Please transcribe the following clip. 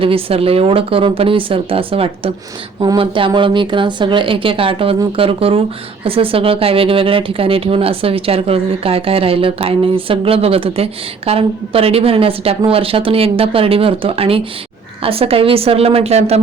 विसरलं, एवढं करून पण विसरतं असं वाटतं. मग मग त्यामुळं मी ना सगळं एक एक आठवण करू करू असं सगळं काय वेगवेगळ्या ठिकाणी ठेवून असं विचार करत होते, काय काय राहिलं काय नाही सगळं बघत होते. कारण परडी भरण्यासाठी आपण वर्षातून एकदा परडी भरतो आणि असं काही विसरलं म्हटल्यानंतर.